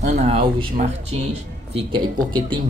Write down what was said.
Ana Alves Martins, fica aí porque tem